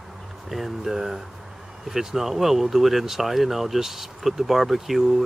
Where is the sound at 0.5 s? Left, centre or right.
Centre.